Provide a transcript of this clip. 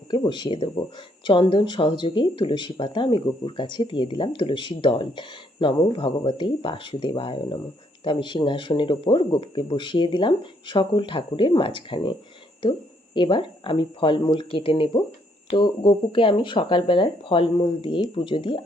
বসিয়ে দেবো। চন্দন সহযোগেই তুলসী পাতা আমি গোপুর কাছে দিয়ে দিলাম, তুলসী দল। নমো ভগবতেই বাসুদেবায় নমঃ। তো আমি সিংহাসনের ওপর গোপুকে বসিয়ে দিলাম সকল ঠাকুরের মাঝখানে। তো এবার আমি ফলমূল কেটে নেব। তো গোপুকে আমি সকালবেলায় ফলমূল দিয়েই পুজো দিই।